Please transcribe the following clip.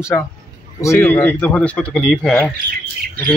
दूसरा उससे होगा। एक दफ़ा तो इसको तकलीफ है, लेकिन।